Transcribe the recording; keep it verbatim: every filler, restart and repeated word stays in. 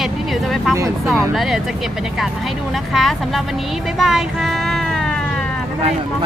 พี่หมิวจะไปฟังผลสอบแล้วเดี๋ยวจะเก็บบรรยากาศมาให้ดูนะคะสำหรับวันนี้บ๊ายบายค่ะ บ๊ายบาย.